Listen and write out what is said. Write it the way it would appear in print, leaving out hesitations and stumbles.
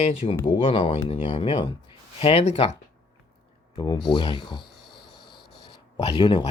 지금 뭐가 나와 있느냐 하면 had got. 이거 뭐야 이거? 완료네.